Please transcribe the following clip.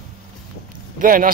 Then, as